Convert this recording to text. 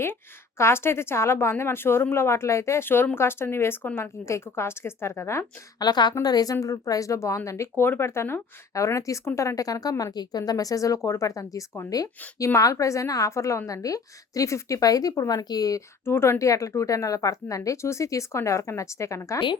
Cost అయితే చాలా బాగుంది. మన షోరూమ్లో వాటిలో అయితే షోరూమ్ కాస్ట్ అన్ని వేసుకొని మనకి ఇంకా ఎక్కువ కాస్ట్కి ఇస్తారు కదా. అలా కాకుండా రీజనబుల్ ప్రైస్లో బాగుందండి. కోడ్ పెడతాను, ఎవరైనా తీసుకుంటారంటే కనుక మనకి కింద మెసేజ్లో కోడ్ పెడతాను, తీసుకోండి. ఈ మాల్ ప్రైస్ అయినా ఆఫర్లో ఉందండి. 350 పైది ఇప్పుడు మనకి 220 అట్లా 210 అలా పడుతుందండి. చూసి తీసుకోండి ఎవరికైనా నచ్చితే కనుక.